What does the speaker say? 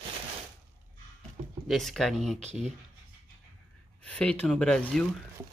Desse carinha aqui. Feito no Brasil.